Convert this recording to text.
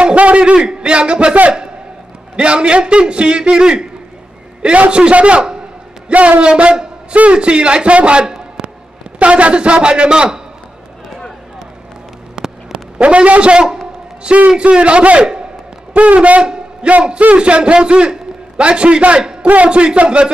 获利率2%，2年定期利率也要取消掉，要我们自己来操盘。大家是操盘人吗？我们要求新制劳退不能用自选投资来取代过去政府的。